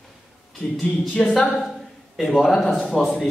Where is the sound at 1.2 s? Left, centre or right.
Left.